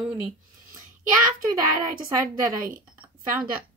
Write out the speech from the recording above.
Yeah, after that, I decided that I found out.